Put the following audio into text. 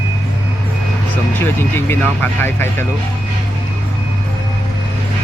สมชื่อจริง ๆ พี่น้องผัดไทยไฟทะลุ